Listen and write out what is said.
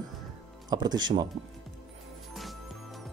അപ്രത്യക്ഷമാകും.